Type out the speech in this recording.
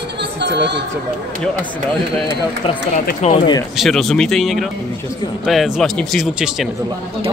Tisíce lety třeba. Jo, asi no, že to je nějaká prastará technologie. Už rozumíte jí někdo? To je zvláštní přízvuk češtiny tohle.